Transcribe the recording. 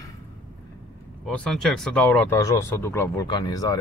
O să încerc să dau roata jos, să o duc la vulcanizare.